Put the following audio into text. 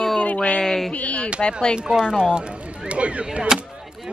Way. By playing cornhole.